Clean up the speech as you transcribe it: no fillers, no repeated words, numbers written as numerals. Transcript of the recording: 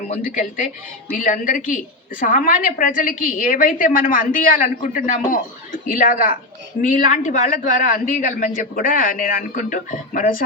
ముందుకెళ్తే వీళ్ళందరికీ సామాన్య ప్రజలకి ఏవైతే మనం అందియాలనుకుంటున్నామో ఇలాగా మీలాంటి వాళ్ళ ద్వారా అందియగలమని చెప్పి కూడా నేను అనుకుంటూ మరోసారి.